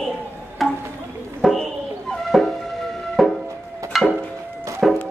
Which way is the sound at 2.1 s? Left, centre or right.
Centre.